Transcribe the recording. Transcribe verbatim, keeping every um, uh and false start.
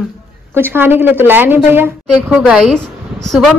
कुछ खाने के लिए तो लाया नहीं भैया। देखो गाइस, सुबह।